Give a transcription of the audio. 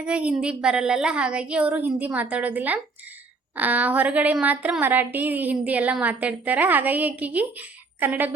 ಹಿಂದಿ ಬರಲ್ಲಲ್ಲ, ಹಾಗಾಗಿ ಅವರು ಹಿಂದಿ ಮಾತಾಡೋದಿಲ್ಲ. ಹೊರಗಡೆ ಮಾತ್ರ ಮರಾಠಿ, ಹಿಂದಿ ಎಲ್ಲ ಮಾತಾಡ್ತಾರೆ. ಹಾಗಾಗಿ ಆಕಿಗೆ ಕನ್ನಡ.